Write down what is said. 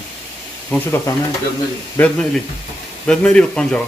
هون شو بدك تعمل؟ بيض مقلي. بيض مقلي، بيض مقلي بالطنجرة.